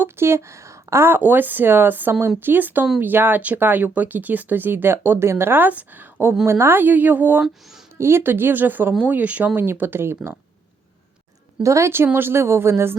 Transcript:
А ось з самим тістом я чекаю, поки тісто зійде один раз, обминаю його і тоді вже формую, що мені потрібно. До речі, можливо, ви не